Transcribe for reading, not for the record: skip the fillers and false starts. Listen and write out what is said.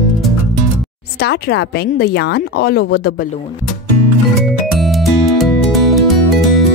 Start wrapping the yarn all over the balloon.